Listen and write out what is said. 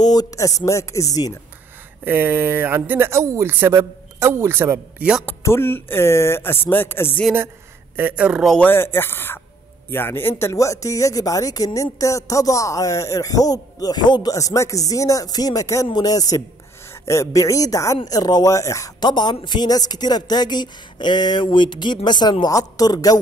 موت أسماك الزينة. عندنا أول سبب يقتل أسماك الزينة الروائح. يعني أنت الوقت يجب عليك أن أنت تضع حوض أسماك الزينة في مكان مناسب بعيد عن الروائح. طبعا في ناس كتيرة بتاجي وتجيب مثلا معطر جو.